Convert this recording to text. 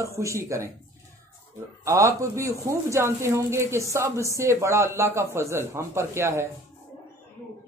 खुशी करें। आप भी खूब जानते होंगे कि सबसे बड़ा अल्लाह का फजल हम पर क्या है।